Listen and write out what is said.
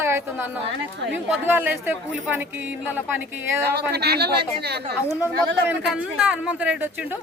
అవుతుంది అన్న. మేము పొద్దుగాల లేస్తే కూలి పనికి, ఇళ్ళ పనికి, ఏదో పనికి పోతాం. ఆ ఉన్నది మొత్తం వెనకంతా హనుమంతరెడ్డి వచ్చిండు.